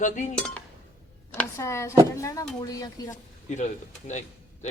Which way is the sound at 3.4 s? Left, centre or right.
Left.